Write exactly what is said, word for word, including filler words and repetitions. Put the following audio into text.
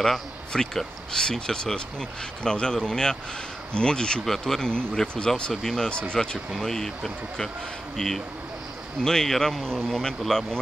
Era frică. Sincer să spun, când auzeam de România, mulți jucători refuzau să vină să joace cu noi pentru că noi eram în momentul, la momentul